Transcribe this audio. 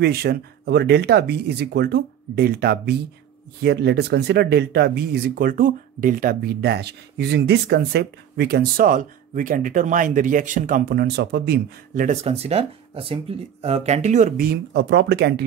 Equation, our delta B is equal to delta B. Here let us consider delta B is equal to delta B dash. Using this concept we can determine the reaction components of a beam. Let us consider a simple cantilever beam, a propped cantilever.